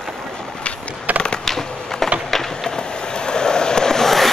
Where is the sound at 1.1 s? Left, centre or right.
Right.